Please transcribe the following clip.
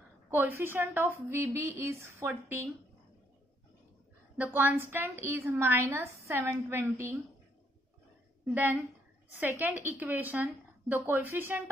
Coefficient of VB is 40. The constant is minus 720. Then second equation, the coefficient